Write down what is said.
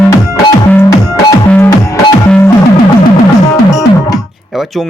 এবার চোখ।